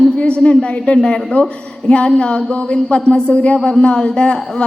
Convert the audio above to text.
Confusion ഉണ്ടായിട്ടുണ്ടായിരുന്നു. ഞാൻ ഗോവിന്ദ് പത്മസൂര്യ പറഞ്ഞ ആളുടെ